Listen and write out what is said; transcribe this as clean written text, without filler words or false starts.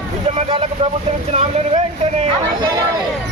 ఉద్యమకారులకు ప్రభుత్వం ఇచ్చిన హామీలను వెంటనే.